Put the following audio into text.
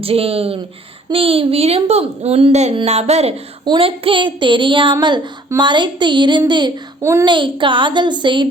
நீ விரும்பும் உந்தன் நபர் உனக்கே தெரியாமல் மறைத்து இருந்து உன்னை காதல் செய்து.